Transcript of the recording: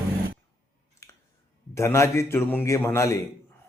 धनाजी चुडमुंगे म्हणाले.